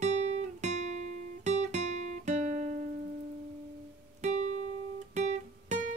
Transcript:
(no speech)